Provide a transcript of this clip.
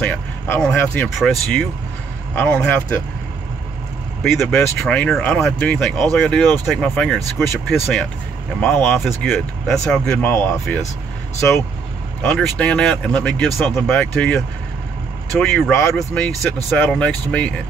Ant. I don't have to impress you. I don't have to be the best trainer. I don't have to do anything. All I gotta do is take my finger and squish a pissant, and my life is good. That's how good my life is. So understand that, and let me give something back to you. Till you ride with me, sit in the saddle next to me,